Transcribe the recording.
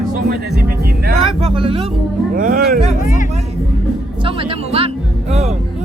ส่งไว้แต่สิไปกินนะ ไอ้พ่อก็เลยลืม เฮ้ย แม่ก็ส่งไว้ ส่งมาแต่หมู่บ้าน เออ